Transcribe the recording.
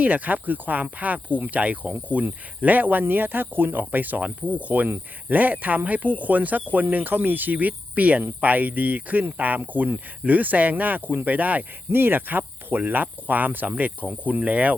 นี่แหละครับคือความภาคภูมิใจของคุณ และวันนี้ถ้าคุณออกไปสอนผู้คน และทำให้ผู้คนสักคนหนึ่งเขามีชีวิตเปลี่ยนไปดีขึ้นตามคุณ หรือแซงหน้าคุณไปได้ นี่แหละครับผลลัพธ์ความสำเร็จของคุณแล้ว